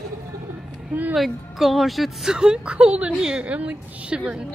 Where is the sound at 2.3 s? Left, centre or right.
Centre.